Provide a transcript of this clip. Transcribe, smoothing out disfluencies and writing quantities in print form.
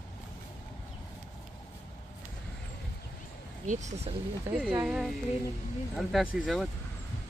Itsjes, Alta si zawat.